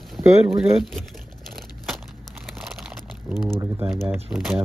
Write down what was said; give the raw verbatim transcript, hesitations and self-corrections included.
Good, we're good. Ooh, look at that, guys, for the gas.